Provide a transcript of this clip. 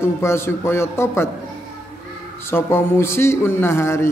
Supaya tobat sapa musiun nahari.